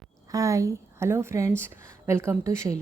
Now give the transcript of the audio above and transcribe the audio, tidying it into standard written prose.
Hi, hello friends, welcome to Shailu.